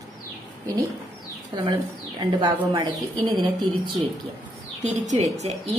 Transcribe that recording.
ഇനി നമ്മൾ രണ്ട് ഭാഗവും മടക്കി ഇനി ഇതിനെ തിരിച്ചു വെക്കുക. തിരിച്ചു വെച്ച് ഈ